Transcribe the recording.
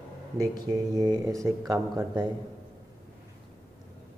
देखिए ये ऐसे काम करता है।